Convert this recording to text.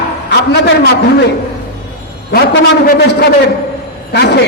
আপনাদের মাধ্যমে বর্তমান উপদেষ্টাদের কাছে।